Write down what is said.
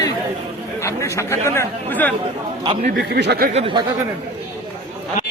আপনি সাক্ষাৎকার নেন, বুঝলেন? আপনি বিক্রমী সাক্ষাৎকার নেন।